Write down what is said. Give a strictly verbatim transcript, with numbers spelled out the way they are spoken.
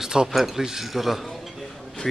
Top hat, please. You've got a.